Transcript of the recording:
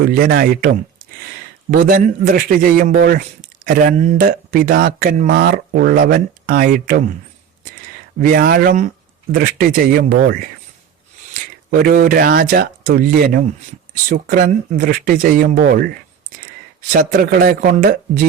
തുല്യനായിട്ടും, ബുധൻ ദൃഷ്ടി ചെയ്യുമ്പോൾ രണ്ട് പിതാക്കന്മാർ ഉള്ളവൻ ആയിട്ടും, വ്യാഴം ദൃഷ്ടി ചെയ്യുമ്പോൾ ഒരു രാജ തുല്യനും, ശുക്രൻ ദൃഷ്ടി ചെയ്യുമ്പോൾ ശത്രുക്കളെ കൊണ്ട്.